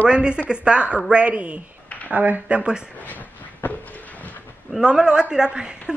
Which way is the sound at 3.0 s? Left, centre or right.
Left.